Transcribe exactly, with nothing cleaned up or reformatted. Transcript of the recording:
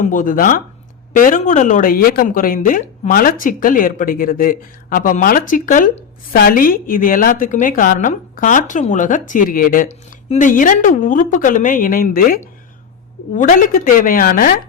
போதுதான் பெருங்குடலோட இயக்கம் குறைந்து மலச்சிக்கல் ஏற்படுகிறது. அப்ப மலச்சிக்கல், சளி இது எல்லாத்துக்குமே காரணம் காற்று மூலக சீர்கேடு. இந்த இரண்டு உறுப்புகளுமே இணைந்து உடலுக்கு தேவையான